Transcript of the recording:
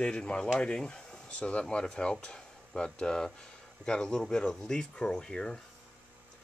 Updated my lighting, so that might have helped, but I got a little bit of leaf curl here.